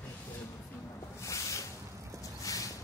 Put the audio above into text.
(no speech)